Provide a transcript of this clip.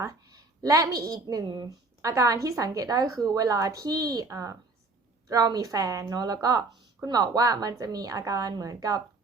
และมีอีกหนึ่งอาการที่สังเกตได้ก็คือเวลาที่ เรามีแฟนเนาะแล้วก็คุณหมอว่ามันจะมีอาการเหมือนกับ